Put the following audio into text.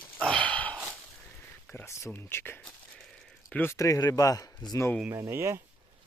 Ах, красунчик. Плюс три гриба знову у мене є.